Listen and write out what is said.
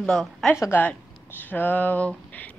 I forgot. So.